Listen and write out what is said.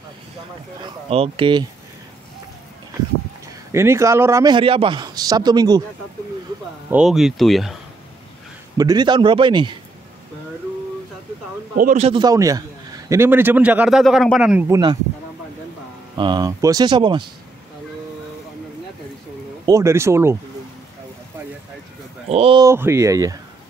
Oke. Ini kalau rame hari apa? Sabtu Minggu? Sabtu Minggu, Pak. Oh gitu ya. Berdiri tahun berapa ini? Baru 1 tahun, Pak. Oh, baru 1 tahun ya. Ini manajemen Jakarta atau Karangpandan punya? Karangpandan, Pak. Bosnya siapa, Mas? Kalau ownernya dari Solo. Oh, dari Solo. Belum tahu apa ya, saya juga baru. Oh iya iya.